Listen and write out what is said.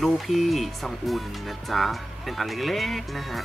รูปพี่ซองอุนนะจ๊ะ เป็นอันเล็กๆนะฮะ